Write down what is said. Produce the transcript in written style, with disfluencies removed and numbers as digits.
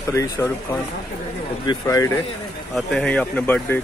रही Shahrukh Khan every Friday आते हैं ये अपने बर्थडे।